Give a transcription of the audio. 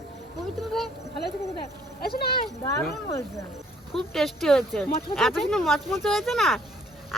পবিত্র রে, ভালো আছে তো দেখ। এসো না। দারুণ হয়েছে, খুব টেস্টি হয়েছে, এত সুন্দর মচমচে হয়েছে না।